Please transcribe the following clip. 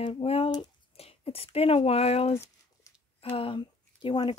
Well, it's been a while. Do you want to